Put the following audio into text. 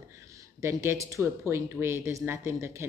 Then get to a point where there's nothing that can